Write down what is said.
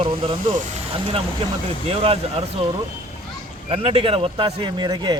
1ರಂದು ಅಂದಿನ ಮುಖ್ಯಮಂತ್ರಿ ದೇವರಾಜ್ ಅರಸು ಅವರು ಕನ್ನಡಿಗರ ಒತ್ತಾಸೆಯ ಮೇರೆಗೆ.